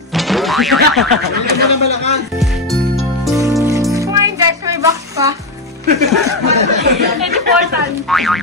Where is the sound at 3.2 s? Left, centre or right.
Centre.